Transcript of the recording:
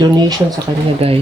Donation sa kanya, guys.